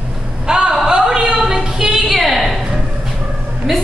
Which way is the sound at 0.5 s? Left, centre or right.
Right.